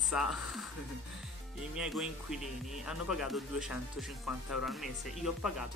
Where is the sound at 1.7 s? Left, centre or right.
Centre.